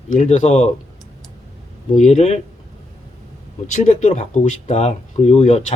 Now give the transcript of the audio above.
예를 들어서 뭐 얘를 뭐 700도로 바꾸고 싶다. 그럼 요